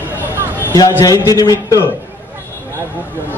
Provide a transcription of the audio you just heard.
या जयंतीनिमित्त.